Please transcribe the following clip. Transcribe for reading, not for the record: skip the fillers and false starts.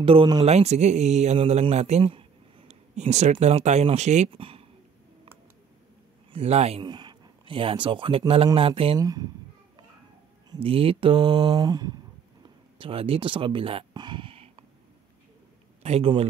Draw ng line. Sige, i-ano na lang natin. Insert na lang tayo ng shape. Line. Ayan. So, connect na lang natin. Dito. Tsaka dito sa kabila. Ay, gumalaw.